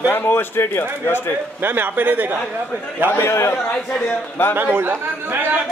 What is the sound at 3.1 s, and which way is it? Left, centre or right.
Speech, left.